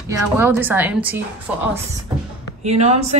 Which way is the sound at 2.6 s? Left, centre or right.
Right.